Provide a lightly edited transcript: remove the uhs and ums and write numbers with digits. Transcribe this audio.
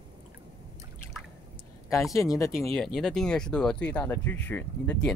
感谢您的订阅，您的订阅是对我最大的支持，您的点。